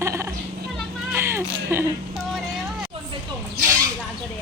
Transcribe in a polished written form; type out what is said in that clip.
น่ารักมาก โตแล้ว คนไปส่งที่ลานแสดง